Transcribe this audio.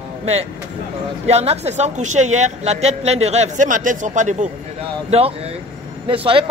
Mais il y en a qui se sont couchés hier, la tête pleine de rêves. Ces matins ne sont pas de beaux. Donc, ne soyez pas.